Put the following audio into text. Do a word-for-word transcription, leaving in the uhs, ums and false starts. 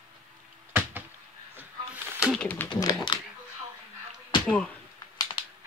What?